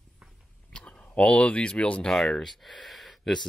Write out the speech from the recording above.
All of these wheels and tires, this